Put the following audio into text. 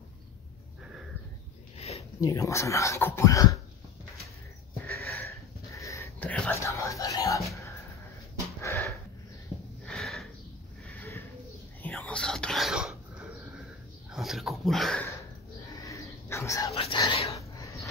Llegamos a una cúpula. Todavía falta más para arriba. Llegamos a otro lado. A otra cúpula. Vamos a la parte de arriba.